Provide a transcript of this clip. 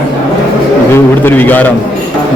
ഇത് ഇവിടുത്തെ ഒരു വികാരമാണ്.